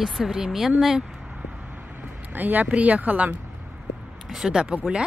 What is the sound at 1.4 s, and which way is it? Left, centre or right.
Vehicle, right.